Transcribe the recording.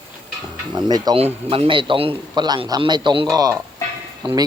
มันไม่ตรง มันไม่ตรงฝรั่งทำไม่ตรงก็ ต้องมี